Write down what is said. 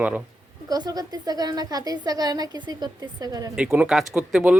আরো। গোসল করতে ইচ্ছা করে না, খেতে ইচ্ছা করে না, কিছুই করতে ইচ্ছা করে না। এই কোনো কাজ করতে বললে।